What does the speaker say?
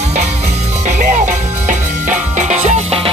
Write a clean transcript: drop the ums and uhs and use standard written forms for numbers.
Milk. Just.